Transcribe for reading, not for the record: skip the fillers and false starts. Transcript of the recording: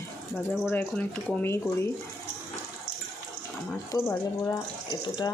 ভাজা পোড়া এখন একটু কমই করি। আমার তো ভাজা পোড়া এতটা।